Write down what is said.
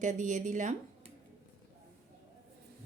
দিয়ে দিলাম।